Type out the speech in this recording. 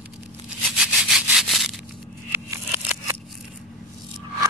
(no speech)